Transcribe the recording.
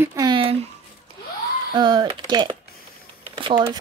And get 5.